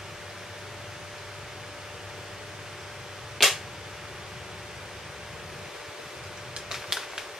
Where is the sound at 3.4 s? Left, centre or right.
Centre.